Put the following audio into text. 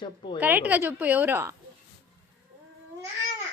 కరెక్ట్గా చెప్పు, ఎవరు?